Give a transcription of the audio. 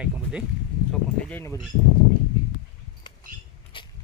નાખ્યું બધું ચોખ્ખું થઈ જાય ને બધું.